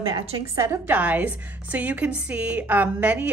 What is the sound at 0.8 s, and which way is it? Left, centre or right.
A woman's voice, right.